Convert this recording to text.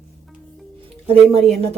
அதே மாதிரி எண்ணெய்.